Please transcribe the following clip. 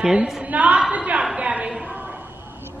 Kids. Not the jump, Gabby.